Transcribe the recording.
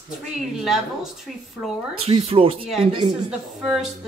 Three levels, three floors. Three floors. Yeah, this is the first.